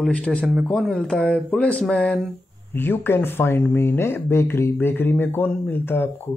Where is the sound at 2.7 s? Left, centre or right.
Left.